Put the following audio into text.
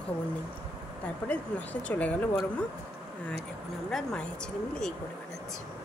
খবর নেই। তারপরে লাস্টে চলে গেল বড় মা। আর এখন আমরা মায়ের ছেলে মিলে এই করে বেড়াচ্ছি।